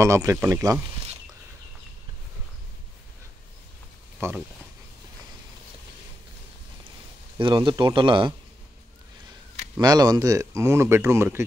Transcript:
Operate பண்ணிக்கலாம். பாருங்கள், இதில் வந்து டோட்டலாக மேலே வந்து 3 பெட்ரூம் இருக்குது.